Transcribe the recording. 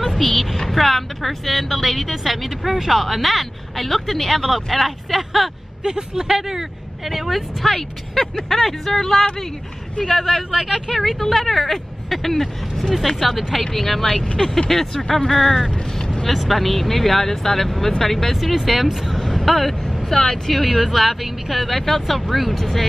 Must be from the person, the lady that sent me the prayer shawl. And then I looked in the envelope and I saw this letter and it was typed. And then I started laughing because I was like, I can't read the letter. And as soon as I saw the typing, I'm like, it's from her. It was funny. Maybe I just thought it was funny, but as soon as Sam saw it too, he was laughing because I felt so rude to say,